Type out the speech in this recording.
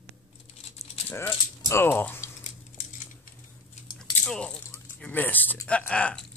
Oh. Oh, you missed.